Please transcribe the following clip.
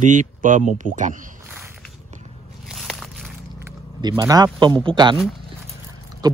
Di pemupukan. Di mana pemupukan.